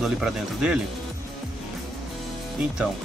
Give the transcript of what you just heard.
Ali para dentro dele. Então,